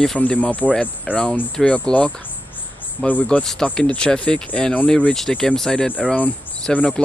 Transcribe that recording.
From Dimapur at around 3 o'clock, but we got stuck in the traffic and only reached the campsite at around 7 o'clock.